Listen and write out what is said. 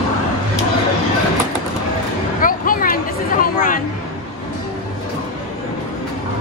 Oh, home run. This is a home run.